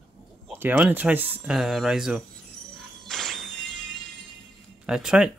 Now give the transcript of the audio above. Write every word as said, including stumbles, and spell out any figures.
Okay, I want to try uh, Raizo. I tried.